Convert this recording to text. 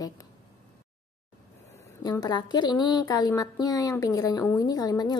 Yang terakhir ini kalimatnya yang pinggirannya ungu ini kalimatnya.